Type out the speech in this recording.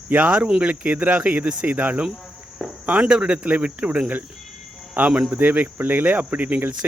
யார் உங்களுக்கு எதிராக எது செய்தாலும் ஆண்டவரிடத்தில் விட்டு விடுங்கள். ஆம் அன்பு தேவ பிள்ளைகளே, அப்படி நீங்கள்.